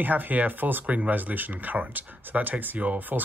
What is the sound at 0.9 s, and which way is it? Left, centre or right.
Speech, right.